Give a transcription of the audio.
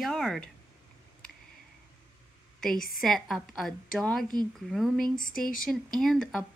Yard. They set up a doggy grooming station and a